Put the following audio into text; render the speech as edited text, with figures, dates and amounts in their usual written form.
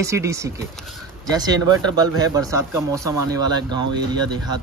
AC DC के। जैसे inverter bulb है, बरसात का मौसम आने वाला है, गांव एरिया देहात।